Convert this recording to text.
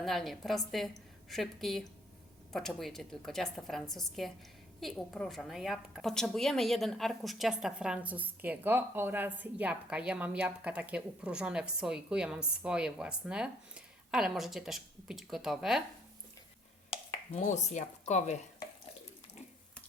Banalnie prosty, szybki. Potrzebujecie tylko ciasto francuskie i upróżone jabłka. Potrzebujemy jeden arkusz ciasta francuskiego oraz jabłka. Ja mam jabłka takie upróżone w słoiku, ja mam swoje własne, ale możecie też kupić gotowe. Mus jabłkowy.